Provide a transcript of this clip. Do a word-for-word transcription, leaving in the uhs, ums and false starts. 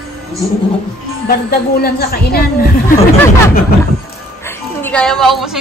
Bardagulan sa kainan. Hindi kaya maubos.